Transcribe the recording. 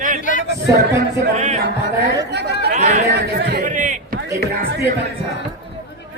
सरपंच म्हणून काम पाहत आहेत. एक राष्ट्रीय पंच.